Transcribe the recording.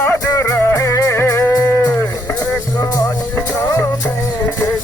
रहे।